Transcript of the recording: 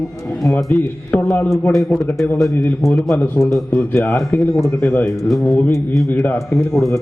മതി, ഇഷ്ടമുള്ള ആളുകൾക്ക് വേണമെങ്കിൽ കൊടുക്കട്ടെ എന്നുള്ള രീതിയിൽ പോലും മനസ്സുകൊണ്ട് ആർക്കെങ്കിലും കൊടുക്കട്ടെ എന്നായി. ഇത് ഭൂമി, ഈ വീട് ആർക്കെങ്കിലും കൊടുക്കട്ടെ.